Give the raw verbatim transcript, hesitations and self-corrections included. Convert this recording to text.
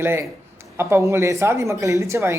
அப்போ உங்களுடைய சாதி மக்கள் இழிச்சவாயங்களா?